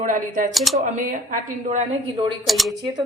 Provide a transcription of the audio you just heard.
લીધા છે. તો અમે આ ટીંડોળાને ગિલોડી કહીએ છીએ. તો